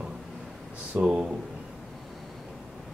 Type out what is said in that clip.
So.